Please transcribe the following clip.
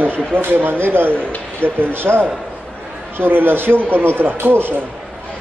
Su propia manera de pensar, su relación con otras cosas.